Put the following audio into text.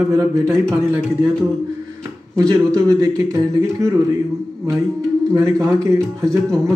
मेरा बेटा ही पानी ला के दिया। तो मुझे रोते हुए देख के कहने लगे क्यों रो रही हूँ भाई? तो मैंने कहा कि हज़रत मोहम्मद।